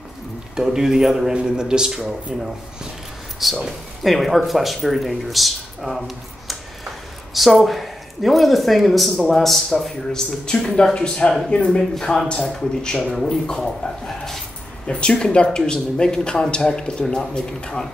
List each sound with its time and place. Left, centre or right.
0.6 s a man's voice: centre
3.3 s speech: centre
11.9 s speech: centre
14.9 s speech: centre